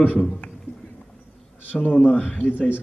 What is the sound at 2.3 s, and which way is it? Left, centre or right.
Speech, left.